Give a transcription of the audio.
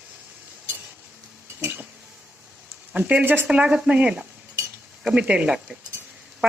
आणि तेल जास्त लागत नाही याला, कमी तेल लागते.